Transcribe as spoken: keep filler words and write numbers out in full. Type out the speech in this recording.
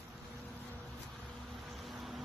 (no speech)